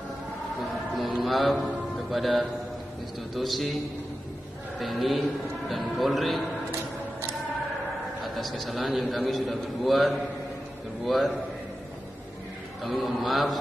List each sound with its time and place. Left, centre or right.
0.9 s mantra: centre
2.0 s a man's voice: centre
4.7 s a man's voice: centre
6.7 s a sound: right
8.2 s a man's voice: centre
12.8 s a man's voice: centre